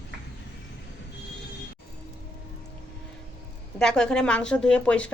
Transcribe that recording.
দেখো এখানে মাংস ধুয়ে পরিষ্কার।